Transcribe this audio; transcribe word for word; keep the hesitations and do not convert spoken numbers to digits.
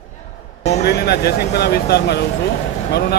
હું અમરેલીના જયસિંહપરા વિસ્તારમાં રહું છું. મારું નામ.